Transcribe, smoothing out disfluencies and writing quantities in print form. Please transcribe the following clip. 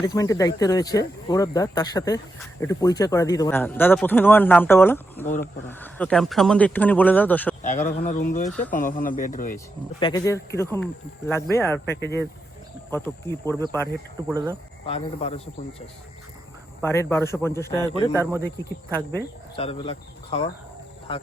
ম্যানেজমেন্টের দায়িত্বে রয়েছে গৌরব দা, তার সাথে একটু পরিচয় করা দিই তোমার। দাদা, প্রথমে তোমার নামটা বলো। গৌরব। তো ক্যাম্প সম্বন্ধে একটুখানি বলে দাও দর্শক। 11খানা রুম রয়েছে, 15খানা বেড রয়েছে। প্যাকেজের কীরকম লাগবে আর প্যাকেজের কত কি পড়বে পার হেড একটু বলে দাও। Per head 1250। Per head 1250 টাকা করে, তার মধ্যে কি কি থাকবে? চার বেলা খাওয়া।